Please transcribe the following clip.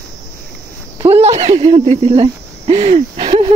Full लगाइदियो दिदीलाई।